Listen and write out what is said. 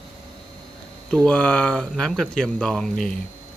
ตัวน้ำกระเทียมดองนี่